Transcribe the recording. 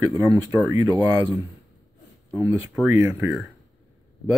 That I'm going to start utilizing on this preamp here.